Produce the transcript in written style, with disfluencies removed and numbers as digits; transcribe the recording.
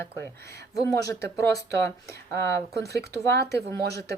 Ви можете просто конфліктувати, ви можете.